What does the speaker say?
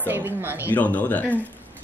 Saving money. You don't know that.